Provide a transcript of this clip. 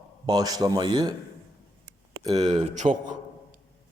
Bağışlamayı çok.